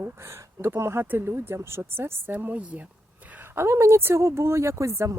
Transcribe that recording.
Допомагати людям, що це все моє. Але мені цього було якось замало.